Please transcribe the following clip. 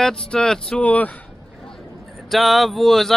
Jetzt zu da, wo